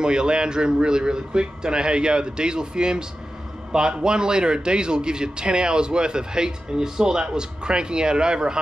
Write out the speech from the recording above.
Or your lounge room really, really quick. Don't know how you go with the diesel fumes, but 1 litre of diesel gives you 10 hours worth of heat, and you saw that was cranking out at over